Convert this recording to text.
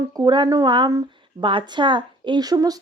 কোরানো আম বাছা এই সমস্ত।